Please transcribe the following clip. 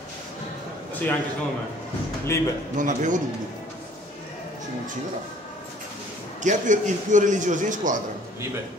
Sì, anche secondo me. Libe. Non avevo dubbi. Ci ucciderà. Chi è il più religioso in squadra? Libe.